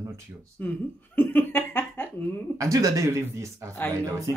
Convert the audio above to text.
Not yours. Until the day you leave this earth, by the way.